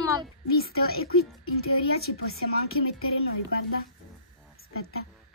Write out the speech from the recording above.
Visto? E qui in teoria ci possiamo anche mettere noi, guarda. Aspetta.